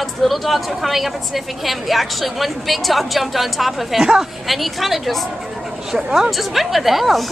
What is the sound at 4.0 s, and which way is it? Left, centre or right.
Speech, centre.